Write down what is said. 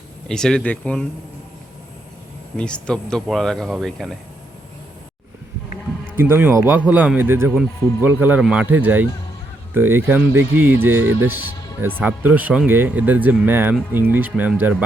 এই সাইডে দেখুন, নিস্তব্ধ পড়ালেখা হবে এখানে। কিন্তু আমি অবাক হলাম, এদের যখন ফুটবল খেলার মাঠে যাই তো এখান দেখি যে এদের ছাত্রর সঙ্গে এদের যে ma'am, English ma'am, যার।